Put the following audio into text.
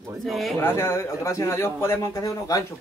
Sí. Gracias a Dios podemos hacer unos ganchos.